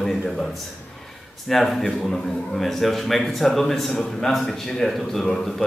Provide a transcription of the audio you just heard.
De Bălți. Să ne ajute Bunul Dumnezeu și Măicuța Domnului să vă primească cererea tuturor după.